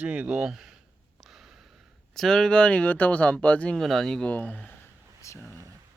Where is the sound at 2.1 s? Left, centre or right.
Centre.